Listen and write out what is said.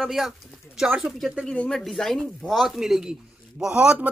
भैया 475 की रेंज में डिजाइनिंग बहुत मिलेगी, बहुत।